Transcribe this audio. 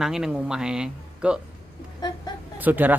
Nanging ning omahe. Kok saudara.